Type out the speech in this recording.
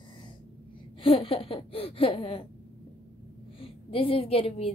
This is gonna be